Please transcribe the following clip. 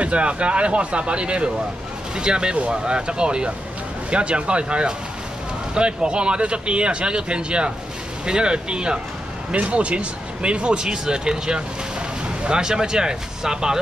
知啊？敢按呢画300你买无啊？你真买无啊？来，这个你啊，今仔一人到一台啦。当伊爆看嘛，这足甜啊，啥叫天车？天车就是甜啊，名副其实的天车。来，啥物食的？300。